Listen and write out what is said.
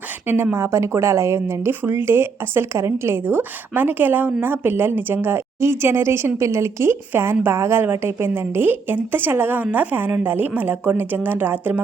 నిన్న మా పని కూడా అలాగే ఉందండి. ఫుల్ డే అసలు కరెంట్ లేదు. మనకి ఎలా ఉన్నా పిల్లలు నిజంగా ఈ జనరేషన్ పిల్లలకి ఫ్యాన్ బాగా అలవాటైపోయిందండి. ఎంత చల్లగా ఉన్నా ఫ్యాన్ ఉండాలి. మళ్ళీ కూడా నిజంగా రాత్రి.